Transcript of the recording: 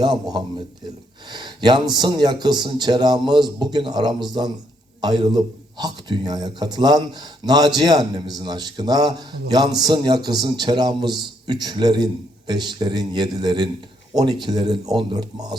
Ya Muhammed diyelim. Yansın yakılsın çeramız bugün aramızdan ayrılıp hak dünyaya katılan Naciye annemizin aşkına. Yansın yakılsın çeramız üçlerin, beşlerin, yedilerin, 12'lerin, 14 masum.